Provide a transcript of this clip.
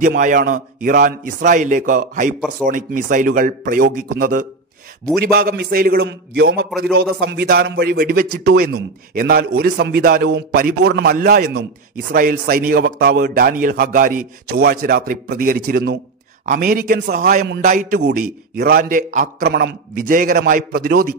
ആദ്യമായാണ് ഇറാൻ ഇസ്രായേലിലേക്ക് ഹൈപ്പർസോണിക് മിസൈലുകൾ പ്രയോഗിക്കുന്നത്. ഭൂരിഭാഗം മിസൈലുകളും വ്യോമ പ്രതിരോധ സംവിധാനം വഴി വെടിവെച്ചിട്ടു എന്നും എന്നാൽ ഒരു സംവിധാനവും പരിപൂർണമല്ല എന്നും ഇസ്രായേൽ സൈനിക വക്താവ് ഡാനിയൽ ഹഗാരി ചൊവ്വാഴ്ച രാത്രി പ്രതികരിച്ചിരുന്നു. അമേരിക്കൻ സഹായമുണ്ടായിട്ടുകൂടി ഇറാന്റെ ആക്രമണം വിജയകരമായി പ്രതിരോധിക്കാൻ